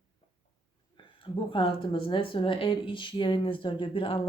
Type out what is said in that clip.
Bu kartımız ne söylüyor? Eğer iş yerinizde önce bir